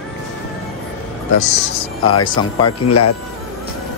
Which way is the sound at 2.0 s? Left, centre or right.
Centre.